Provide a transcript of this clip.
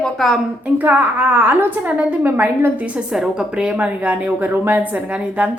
ఒక ఇంకా ఆ ఆలోచన అనేది మీ మైండ్లో తీసేశారు. ఒక ప్రేమని కానీ ఒక రొమాన్స్ అని కానీ ఇదంతా.